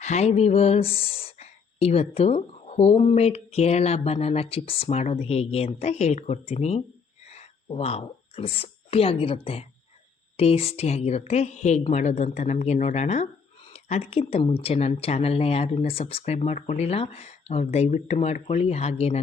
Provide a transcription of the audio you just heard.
Hi viewers, ಇವತ್ತು home made Kerala banana chips ಮಾಡೋದು ಹೇಗೆ ಅಂತ ಹೇಳ್ಕೊಡ್ತೀನಿ. ವಾವ್, ಕ್ರಿಸ್ಪಿಯಾಗಿರುತ್ತೆ, ಟೇಸ್ಟಿಯಾಗಿರುತ್ತೆ. ಹೇಗೆ ಮಾಡೋದು ಅಂತ ನಮಗೆ ನೋಡೋಣ. ಅದಕ್ಕಿಂತ ಮುಂಚೆ ನನ್ನ ಚಾನಲ್ನ ಯಾರು ಇನ್ನೂ ಸಬ್ಸ್ಕ್ರೈಬ್ ಮಾಡ್ಕೊಂಡಿಲ್ಲ, ಅವ್ರು ದಯವಿಟ್ಟು ಮಾಡ್ಕೊಳ್ಳಿ. ಹಾಗೆ ನನ್ನ.